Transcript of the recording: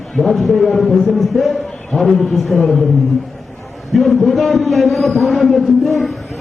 వాజ్పేయి గారు పైసలు ఇస్తే ఆ రోజు తీసుకురావడం జరిగింది. ఈరోజు గోదావరి నీళ్ళు హైదరాబాద్ తాగడానికి వచ్చింది.